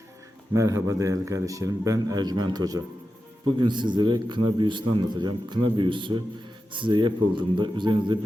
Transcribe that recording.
Merhaba değerli kardeşlerim, ben Ercüment Hoca. Bugün sizlere kına büyüsünü anlatacağım. Kına büyüsü size yapıldığında üzerinizde